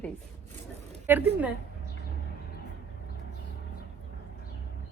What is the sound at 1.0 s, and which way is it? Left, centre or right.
Speech, centre.